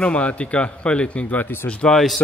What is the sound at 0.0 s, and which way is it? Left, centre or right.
A man's voice, left.